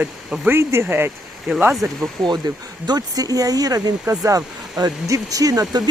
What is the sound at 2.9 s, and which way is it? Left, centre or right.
Speech, right.